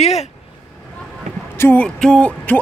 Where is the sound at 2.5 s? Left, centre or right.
Left.